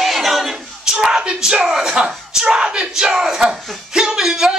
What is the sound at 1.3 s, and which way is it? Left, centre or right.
Speech, centre.